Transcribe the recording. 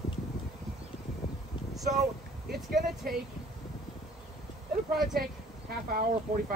So it's gonna take, it'll probably take half hour, 45